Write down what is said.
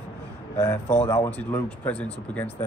Thought that I wanted Luke's presence up against